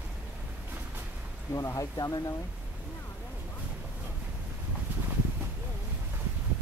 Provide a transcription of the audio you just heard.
You want to hike down there, Nellie? No, I want to walk. Yeah.